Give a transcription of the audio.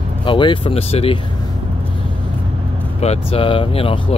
Away from the city. But, you know, look.